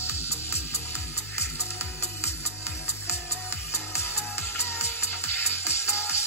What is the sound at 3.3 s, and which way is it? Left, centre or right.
Music, left.